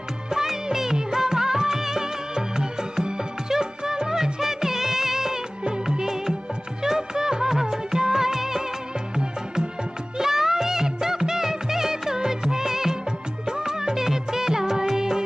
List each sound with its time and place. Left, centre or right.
0.3 s music of bollywood: centre
5.9 s music: centre
7.7 s music of bollywood: centre
10.1 s music: centre